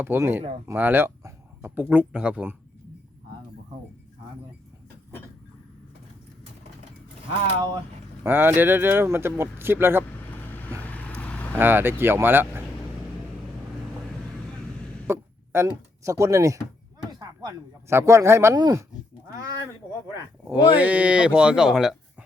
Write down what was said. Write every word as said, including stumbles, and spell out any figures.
ครับผมนี่มาแล้ว มาปุกลุกนะครับผม หากับบ่เข้าหาเลย หาเอา อ่าเดี๋ยวเดี๋ยวเดี๋ยวมันจะหมดคลิปแล้วครับ อ่าได้เกี่ยวมาแล้ว ปึ๊กอันสกุลนั่นนี่ สามก้อน สามก้อนให้มัน ไอ้มันจะบอกว่าผมน่ะ โอ้ยพอเก่าหันแหละ